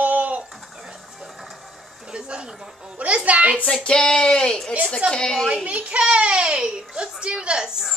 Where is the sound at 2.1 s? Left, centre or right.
Right.